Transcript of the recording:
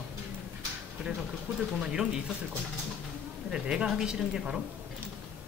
그래서 그 코드 보면 이런 게 있었을 거예요. 근데 내가 하기 싫은 게 바로.